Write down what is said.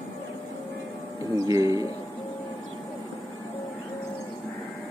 ये।